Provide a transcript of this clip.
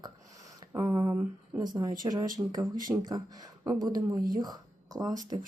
Не знаю, черешенька, вишенька. Ми будемо їх класти в